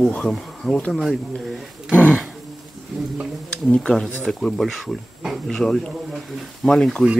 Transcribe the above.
Бохом. А вот она не кажется такой большой. Жаль. Маленькую.